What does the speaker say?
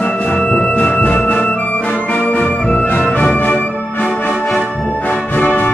(no speech)